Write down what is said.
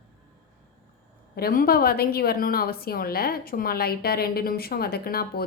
ரொம்ப வதங்கி வரணும்னு அவசியம் இல்லை, சும்மா லைட்டாக 2 நிமிஷம் வதக்குனா போதும்.